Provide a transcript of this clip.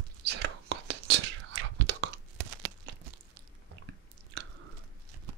새로운 컨텐츠를 알아보다가.